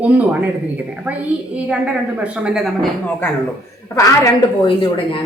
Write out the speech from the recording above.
1ഉമാണ് എടുത്തിരിക്കുന്നത്. അപ്പോൾ ഈ രണ്ട് രണ്ട് മെഷർമെൻറ്റേ നമ്മൾ നോക്കാനുള്ളൂ. അപ്പോൾ ആ രണ്ട് പോയിന്റ് കൂടെ ഞാൻ.